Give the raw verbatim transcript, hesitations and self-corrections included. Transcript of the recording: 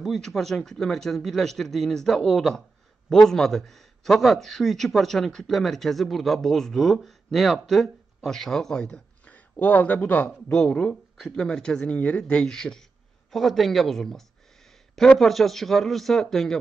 Bu iki parçanın kütle merkezini birleştirdiğinizde O'da bozmadı. Fakat şu iki parçanın kütle merkezi burada bozdu. Ne yaptı? Aşağı kaydı. O halde bu da doğru. Kütle merkezinin yeri değişir. Fakat denge bozulmaz. P parçası çıkarılırsa denge